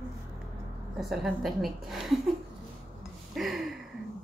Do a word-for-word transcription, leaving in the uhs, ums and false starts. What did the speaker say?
Kesalahan teknik.